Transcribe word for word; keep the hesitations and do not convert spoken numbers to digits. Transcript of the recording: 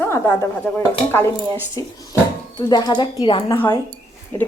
আদা আদা ভাজা করে রেখেছিলাম, কালি নিয়ে আসছি। তো দেখা যাক কি রান্না হয়। এটা।